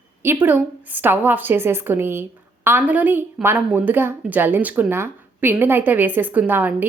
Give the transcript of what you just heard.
ఇప్పుడు stove off చేసేసుకుని అందులోని మనం ముందుగా జల్లించుకున్న పిండినైతే వేసేసుకుందామండి.